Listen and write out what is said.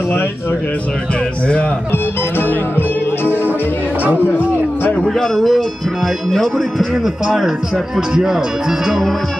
Light? Okay, sorry guys. Yeah. Okay. Hey, we got a rule tonight. Nobody pee in the fire except for Joe. If he's going away.